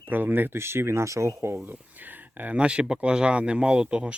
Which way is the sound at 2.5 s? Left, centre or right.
Right.